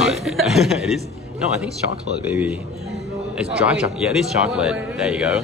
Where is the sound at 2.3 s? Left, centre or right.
Centre.